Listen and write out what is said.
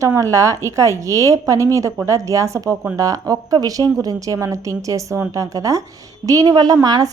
వల్ల ఇక ఏ పని మీద కూడా ధ్యాస పోకుండా ఒక్క విషయం గురించే మనం థింక్ చేస్తూ ఉంటాం కదా. దీనివల్ల మానసిక.